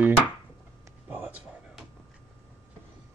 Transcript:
Well, let's find out.